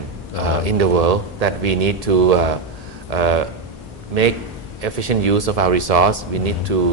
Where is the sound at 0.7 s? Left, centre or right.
Right.